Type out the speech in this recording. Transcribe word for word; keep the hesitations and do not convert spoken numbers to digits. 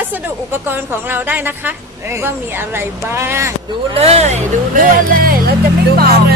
วัสดุอุปกรณ์ของเราได้นะคะ ว่ามีอะไรบ้าง ดูเลยดูเลย เลยเราจะไม่บอก